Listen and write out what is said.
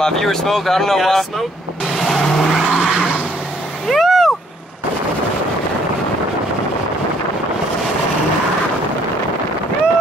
My viewer smoke, I don't know why. Smoke.